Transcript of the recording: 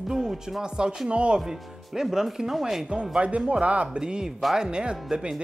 Duty, no Asphalt 9. Lembrando que não é, então vai demorar a abrir, vai, né, dependendo.